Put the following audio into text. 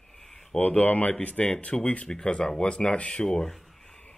Although I might be staying 2 weeks because I was not sure.